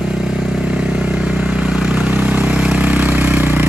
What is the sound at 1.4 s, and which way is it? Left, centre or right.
Vehicle, right.